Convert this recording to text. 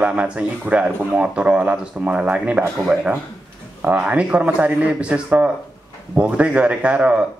बेलामा चाहिँ यी कुराहरूको महत्त्व रहला जस्तो मलाई लाग्ने भएको भएर हामी कर्मचारीले विशेष त भोग्दै गरेका र।